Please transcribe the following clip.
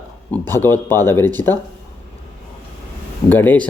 భగవత్పాద విరచిత Ganesha.